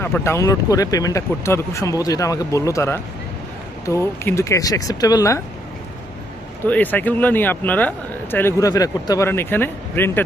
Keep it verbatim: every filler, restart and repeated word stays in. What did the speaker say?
আপনার ডাউনলোড করে পেমেন্টটা করতে হবে খুব সম্ভবত, এটা আমাকে বললো তারা। তো কিন্তু ক্যাশ অ্যাকসেপ্টেবল না। তো এই সাইকেলগুলো নিয়ে আপনারা চাইলে ঘোরাফেরা করতে পারেন এখানে রেন্টেড।